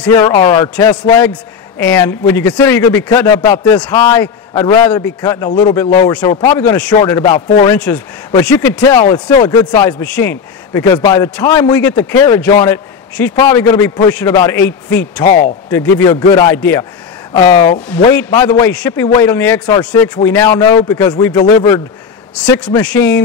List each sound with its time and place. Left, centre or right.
0.0 s a man's voice: centre
15.2 s a man's voice: left
15.7 s a man's voice: centre
16.5 s a man's voice: centre
22.8 s a man's voice: centre